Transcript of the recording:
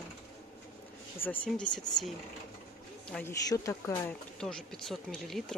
За 77. А еще такая, тоже 500 мл.